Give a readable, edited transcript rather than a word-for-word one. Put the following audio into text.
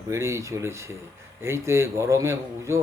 বেড়েই চলেছে। এই তো এই গরমে বুঝো।